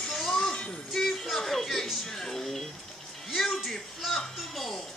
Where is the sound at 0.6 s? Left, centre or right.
Left.